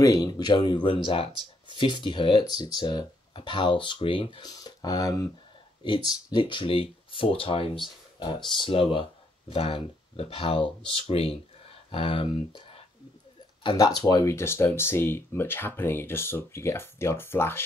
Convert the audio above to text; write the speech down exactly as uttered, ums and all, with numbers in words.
Screen, which only runs at fifty hertz, it's a, a PAL screen, um, it's literally four times uh, slower than the PAL screen. Um, and that's why we just don't see much happening. It just sort of, you get the odd flash.